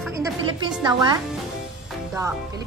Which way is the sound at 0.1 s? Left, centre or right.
Centre.